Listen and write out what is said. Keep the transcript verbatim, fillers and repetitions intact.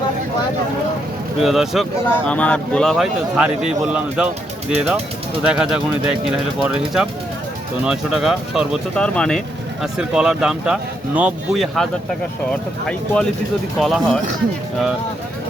প্রিয় দর্শক, আমার দোলা ভাই তো ঝাড়ি দিয়েই বললাম দাও, দিয়ে দাও। তো দেখা যাক উনি দেয় কিনা, হলে পরের হিসাব। তো নয়শো টাকা সর্বোচ্চ, তার মানে আজকের কলার দামটা নব্বই হাজার টাকা শ, অর্থাৎ হাই কোয়ালিটি যদি কলা হয়। আহ,